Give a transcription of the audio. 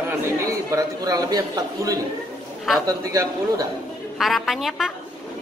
Ini berarti kurang lebih 40 ini. Datang 30 dah. Harapannya, Pak?